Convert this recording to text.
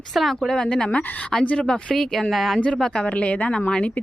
கிளிப்ஸ்லாம் கூட வந்து நம்ம 5 ரூபாய் ஃப்ரீ, அந்த 5 ரூபாய் கவர்லேயே தான் நம்ம அனுப்பி.